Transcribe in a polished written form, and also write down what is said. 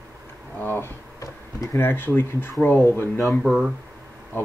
You can actually control the number of